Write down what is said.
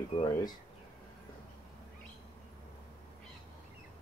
Degrees.